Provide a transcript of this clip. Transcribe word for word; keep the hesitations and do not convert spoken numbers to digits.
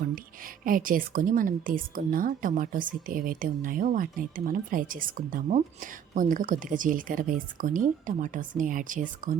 Add చేసుకొని మనం తీసుకున్న టమాటోస్ అయితే ఏవైతే ఉన్నాయో వాటిని అయితే మనం ఫ్రై చేసుకుందాము. ముందుగా కొద్దిగా జీలకర్ర వేసుకొని టమాటోస్ని యాడ్ చేసుకొని.